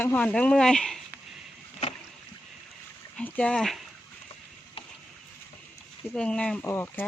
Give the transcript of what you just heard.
ทั้งห่อนทั้งเมื่อย จ้า ที่เบิ่งน้ำออกจ้า